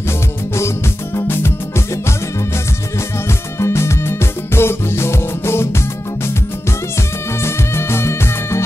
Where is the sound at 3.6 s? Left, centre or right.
Left.